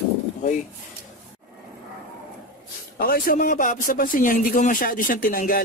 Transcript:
Okay. Okay, so mga paps, napansin nyo, hindi ko masyado siyang tinanggal.